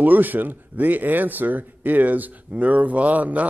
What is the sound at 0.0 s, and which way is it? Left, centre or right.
A man's voice, right.